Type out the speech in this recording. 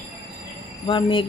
এবার মেঘ।